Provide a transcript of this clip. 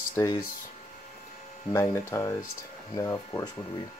Stays magnetized. Now, of course, when we